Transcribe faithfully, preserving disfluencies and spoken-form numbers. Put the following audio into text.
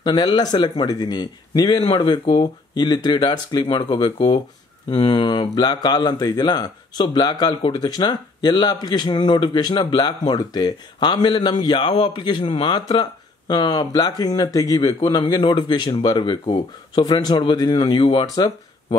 ನಾನೆಲ್ಲ ಸೆಲೆಕ್ಟ್ ಮಾಡಿದ್ದೀನಿ. ನೀವೇನು ಮಾಡಬೇಕು, ಇಲ್ಲಿ three dots click ಮಾಡ್ಕೋಬೇಕು. ಬ್ಲಾಕ್ ಆಲ್ ಅಂತ ಇದೆಯಲ್ಲ, so block all ಕೊಟ್ಟಿದ ತಕ್ಷಣ ಎಲ್ಲ application notification block ಮಾಡುತ್ತೆ. ಆಮೇಲೆ ನಮ್ಗೆ ಯಾವ ಅಪ್ಲಿಕೇಶನ್ ಮಾತ್ರ ಬ್ಲಾಕಿಂಗ್ನ ತೆಗಿಬೇಕು, ನಮಗೆ ನೋಟಿಫಿಕೇಶನ್ ಬರಬೇಕು. ಸೊ ಫ್ರೆಂಡ್ಸ್ ನೋಡ್ಬೋದು, ಇಲ್ಲಿ ನಾನು you WhatsApp.